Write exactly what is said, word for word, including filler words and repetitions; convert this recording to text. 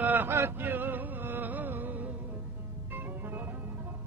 Rahat yok.